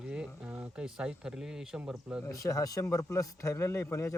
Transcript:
म्हणजे काही साईज ठरली 100 प्लस? हा, 100 प्लस ठरलेलं आहे, पण याच्या.